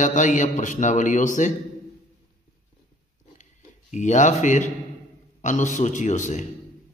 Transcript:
जाता है, या प्रश्नावलियों से या फिर अनुसूचियों से।